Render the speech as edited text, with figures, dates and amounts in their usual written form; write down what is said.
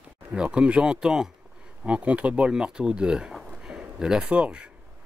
Alors comme j'entends en contrebas le marteau de la forge,